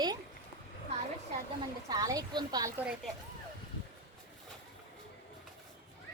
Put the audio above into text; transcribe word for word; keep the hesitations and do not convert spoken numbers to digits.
Harvest చేద్దామండి. చాలా ఎక్కువ ఉంది పాలకూర అయితే.